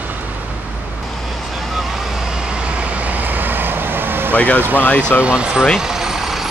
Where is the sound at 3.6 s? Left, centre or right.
Right.